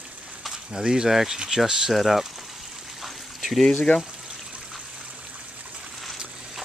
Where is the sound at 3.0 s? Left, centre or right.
Centre.